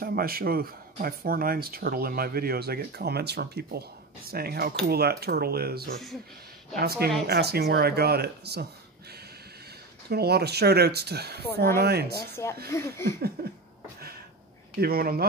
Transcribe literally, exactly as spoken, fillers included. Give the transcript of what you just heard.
Time I show my four nines turtle in my videos, I get comments from people saying how cool that turtle is, or Yeah, asking asking where I got it. So doing a lot of shout outs to four, four nines. Guess, yep. Even when I'm not.